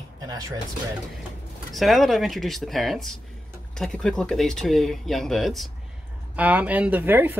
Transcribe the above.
and ash red spread. So now that I've introduced the parents, take a quick look at these two young birds. And the very